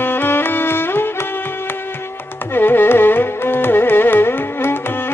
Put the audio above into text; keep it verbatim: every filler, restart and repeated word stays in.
(no speech)